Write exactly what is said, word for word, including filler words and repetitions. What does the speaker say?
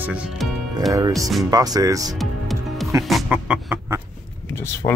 There is some buses. Just follow.